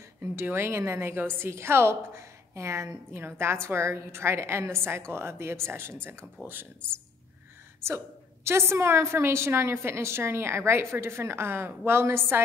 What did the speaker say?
and doing, and then they go seek help. And, you know, that's where you try to end the cycle of the obsessions and compulsions. So just some more information on your fitness journey. I write for different wellness sites.